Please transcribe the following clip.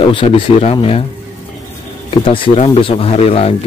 Usah disiram ya, kita siram besok hari lagi.